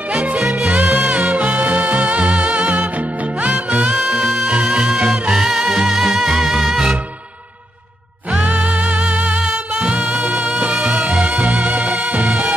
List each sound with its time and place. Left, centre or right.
0.1 s music: right
3.9 s music: centre
8.3 s music: right
9.4 s music: centre